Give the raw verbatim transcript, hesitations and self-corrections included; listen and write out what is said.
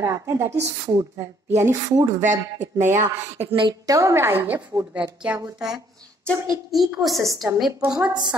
आते हैं, that is food web, यानी फूड वेब एक नया एक नई टर्म आई है। फूड वेब क्या होता है? जब एक इकोसिस्टम में बहुत।